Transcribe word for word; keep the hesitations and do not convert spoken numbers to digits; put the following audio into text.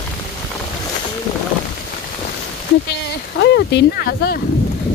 Nó cái ôi tí nào sao.